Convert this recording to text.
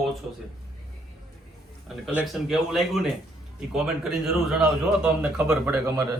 ઓછો છે. અને કલેક્શન કેવું લાગ્યું ને એ કોમેન્ટ કરીને જરૂર જણાવજો, તો અમને ખબર પડે કે અમારે.